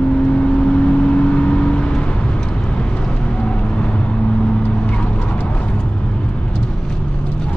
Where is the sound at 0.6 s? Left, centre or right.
Left.